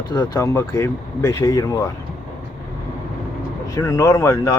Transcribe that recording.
Da tam bakayım, 5'e 20 var. Şimdi normalinde.